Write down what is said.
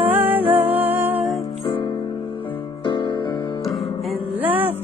And left.